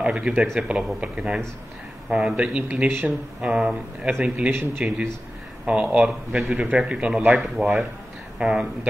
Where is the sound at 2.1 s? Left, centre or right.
Centre.